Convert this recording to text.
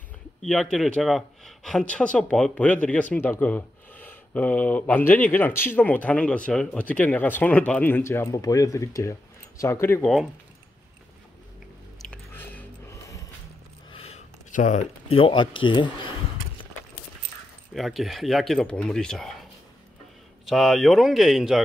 이 악기를 제가 한 쳐서 보여드리겠습니다. 완전히 그냥 치지도 못하는 것을 어떻게 내가 손을 봤는지 한번 보여드릴게요. 자, 그리고 자, 요 악기, 이 악기도 보물이죠. 자, 요런 게 이제